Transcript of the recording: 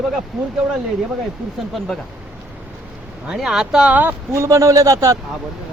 बघा पूर केवढा लय, हे बघा, हे पुरसन पण बघा. आणि आता पूल बनवले जातात.